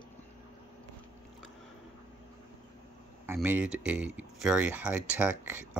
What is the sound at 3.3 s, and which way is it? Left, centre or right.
Speech, centre.